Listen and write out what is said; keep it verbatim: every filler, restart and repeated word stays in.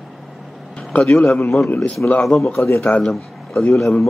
قد يلهم المرء الاسم الأعظم وقد يتعلم، قد يلهم المرء.